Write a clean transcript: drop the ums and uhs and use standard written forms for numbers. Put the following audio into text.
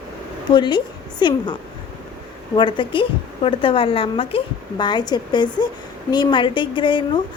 పులి, సింహం. ఉడతకి, ఉడత వాళ్ళ అమ్మకి బాయ్ చెప్పేసి నీ మల్టీగ్రెయిన్.